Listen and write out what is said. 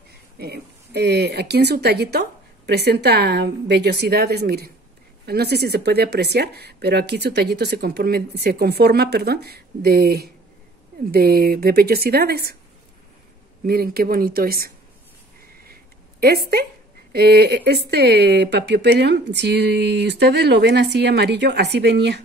Aquí en su tallito presenta vellosidades, miren. No sé si se puede apreciar, pero aquí su tallito se conforma, perdón, de vellosidades. Miren qué bonito es. Este Paphiopedilum, si ustedes lo ven así amarillo, así venía.